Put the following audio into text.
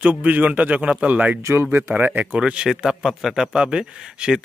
24 ঘন্টা যখন আপনার লাইট জ্বলবে তারা একরের সেই তাপমাত্রাটা পাবে। সেই